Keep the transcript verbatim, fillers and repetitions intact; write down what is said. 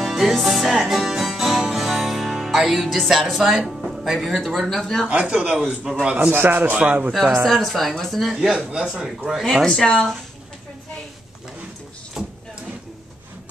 Dissatisfied. Are you dissatisfied? Have you heard the word enough now? I thought that was rather I'm satisfied with That was that. satisfying, wasn't it? Yeah, that sounded great. Hey, Michelle.